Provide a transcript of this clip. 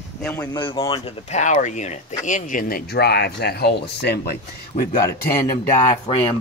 Then we move on to the power unit, the engine that drives that whole assembly. We've got a tandem diaphragm.